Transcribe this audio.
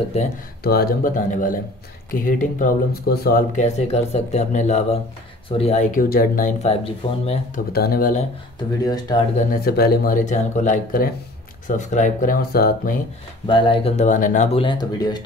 सकते हैं। तो आज हम बताने वाले हैं कि हीटिंग प्रॉब्लम्स को सॉल्व कैसे कर सकते हैं अपने iQOO Z9 5G phone में, तो बताने वाले हैं। तो वीडियो स्टार्ट करने से पहले हमारे चैनल को लाइक करें, सब्सक्राइब करें और साथ में ही बेल आइकन दबाना ना भूलें। तो वीडियो।